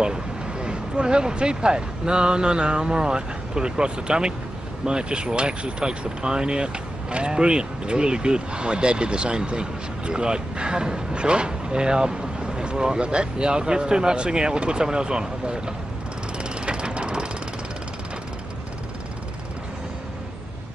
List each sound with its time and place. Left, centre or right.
0.0 s speech: right
16.3 s vehicle: right